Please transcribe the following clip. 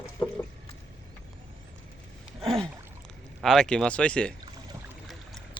আর কি মাছ পাইছে?